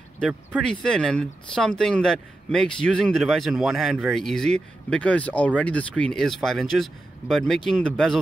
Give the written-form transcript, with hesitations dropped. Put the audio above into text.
They're pretty thin, and it's something that makes using the device in one hand very easy because already the screen is 5 inches, but making the bezel